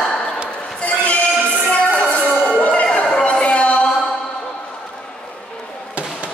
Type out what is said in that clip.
세팅 이승현 선수 5번 매트 앞으로 오세요.